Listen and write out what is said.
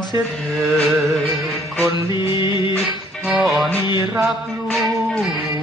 เสียเธอ คนดีพ่อนี่รักลูก